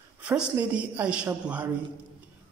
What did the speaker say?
First Lady Aisha Buhari.